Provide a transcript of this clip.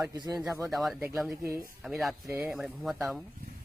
আর কিছুদিন যাবত আবার দেখলাম যে কি আমি রাত্রে মানে ঘুমাতাম।